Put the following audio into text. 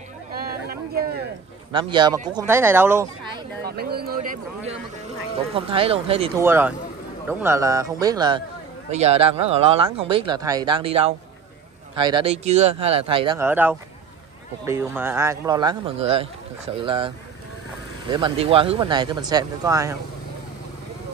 5 giờ. 5 giờ mà cũng không thấy thầy đâu luôn. Có mấy người ngồi đây 4 giờ mà cũng không thấy. Cũng không thấy luôn, thế thì thua rồi. Đúng là không biết là bây giờ đang rất là lo lắng, không biết là thầy đang đi đâu. Thầy đã đi chưa hay là thầy đang ở đâu. Một điều mà ai cũng lo lắng hết mọi người ơi. Thật sự là để mình đi qua hướng bên này thì mình xem có ai không.